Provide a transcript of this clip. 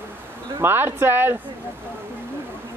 Marcel!